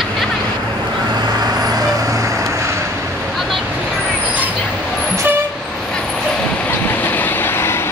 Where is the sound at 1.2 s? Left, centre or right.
Right.